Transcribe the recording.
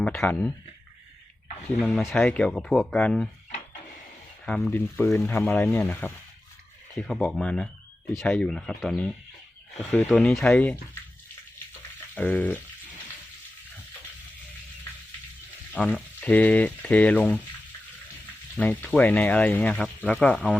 มะถัน ที่มันมาใช้เกี่ยวกับพวกการ ทำดินปืนทำอะไรเนี่ยนะครับ ที่เขาบอกมานะ ที่ใช้อยู่นะครับ ตอนนี้ ก็คือตัวนี้ใช้ เอาเทลง ในถ้วยในอะไรอย่างเงี้ยครับ แล้วก็เอา